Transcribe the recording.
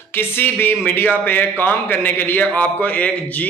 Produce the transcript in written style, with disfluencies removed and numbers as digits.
किसी भी मीडिया पे काम करने के लिए आपको एक जी।